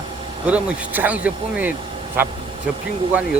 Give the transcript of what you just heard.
그러면 휘창 뿜이 접힌 구간이.